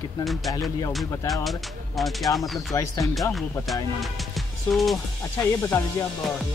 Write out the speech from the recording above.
कितना दिन पहले लिया वो भी बताया, और क्या मतलब चॉइस था इनका वो बताया इन्होंने। सो अच्छा ये बता दीजिए अब।